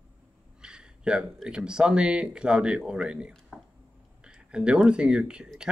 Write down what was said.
Yeah, it can be sunny, cloudy, or rainy. And the only thing you